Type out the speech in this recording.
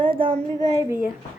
Dummy Baby.